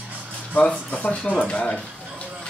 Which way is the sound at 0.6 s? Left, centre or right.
Left.